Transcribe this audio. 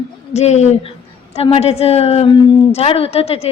जे टमाट्याचं झाड होतं तर ते.